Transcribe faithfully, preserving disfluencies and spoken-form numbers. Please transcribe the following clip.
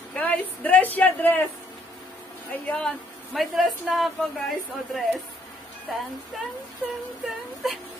Guys, dress siya, dress. Ayan. May dress na ako, guys. O, dress. Tan, tan, tan, tan, tan.